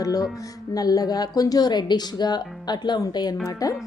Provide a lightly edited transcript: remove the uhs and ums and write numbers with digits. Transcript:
నల్లగా కొంచెం రెడ్డిష్గా అట్లా ఉంటాయి అన్నమాట.